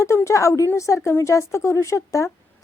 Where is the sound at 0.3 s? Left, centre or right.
Left.